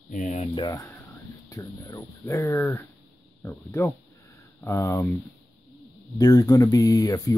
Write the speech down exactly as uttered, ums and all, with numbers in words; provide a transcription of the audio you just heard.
And uh, turn that over there. There we go. Um, there's gonna be a few